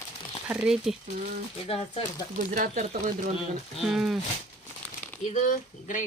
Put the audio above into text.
ಭಾರಿ ಐತಿ. ಇದು ಹಸರ್ದು. ಗುಜರಾತ್ ತಗೊಂಡ್ರು ಒಂದು. ಇದು ಗ್ರೇ.